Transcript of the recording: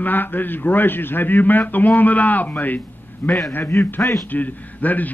Tonight that is gracious? Have you met the one that I've met? Have you tasted that His